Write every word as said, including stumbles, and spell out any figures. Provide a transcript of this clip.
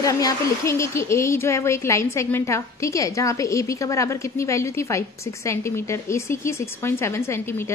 हम यहाँ पे लिखेंगे कि ए ई जो है वो एक लाइन सेगमेंट था, ठीक है, जहाँ पे ए बी का बराबर कितनी वैल्यू थी, five six centimetre, ए सी की six point seven centimetre.